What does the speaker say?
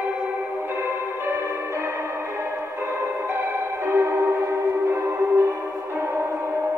(no speech)